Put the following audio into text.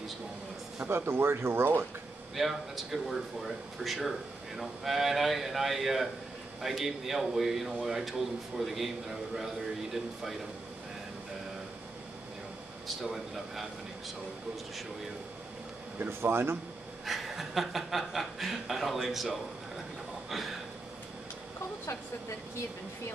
He's going with. How about the word heroic? Yeah, that's a good word for it, for sure. You know, and I gave him the out. You know, I told him before the game that I would rather he didn't fight him, and you know, it still ended up happening. So it goes to show you. Gonna find him? I don't think so. No. Kovalchuk said that he had been feeling.